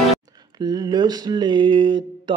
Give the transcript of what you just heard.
Leslie.